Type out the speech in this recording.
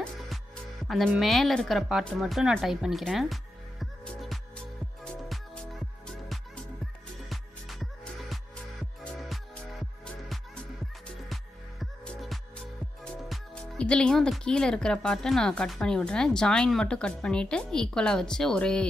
அந்த மேலே இருக்கிற பார்ட்டு மட்டும் நான் டை பண்ணிக்கிறேன். இதுலேயும் அந்த கீழே இருக்கிற பார்ட்டை நான் கட் பண்ணி விடுறேன். ஜாயின் மட்டும் கட் பண்ணிவிட்டு ஈக்குவலாக வச்சு ஒரே